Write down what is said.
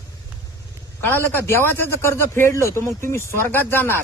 कळालं का? देवाचं जर कर्ज फेडलं तर मग तुम्ही स्वर्गात जाणार.